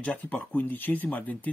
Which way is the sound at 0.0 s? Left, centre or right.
Left.